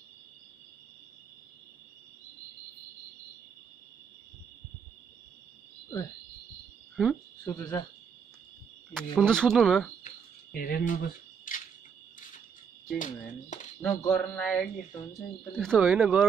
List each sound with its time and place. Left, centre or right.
7.0 s cricket: centre
8.9 s speech: centre
10.0 s mouse: left
13.0 s speech: left
13.7 s speech: centre